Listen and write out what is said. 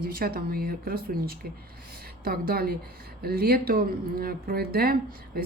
Дівчата мої красунечки. Так, далі. Літо пройде.